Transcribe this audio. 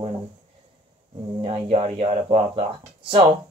And yada yada blah blah. So,